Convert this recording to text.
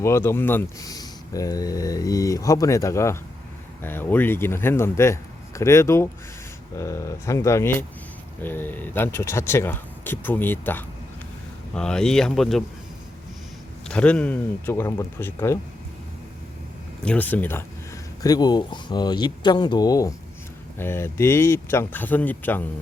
멋없는 이 화분에다가 올리기는 했는데 그래도 상당히 난초 자체가 기품이 있다. 이 한번 좀 다른 쪽을 한번 보실까요? 이렇습니다. 그리고 입장도 네 입장, 다섯 입장.